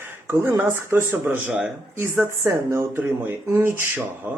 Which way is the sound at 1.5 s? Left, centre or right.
Centre.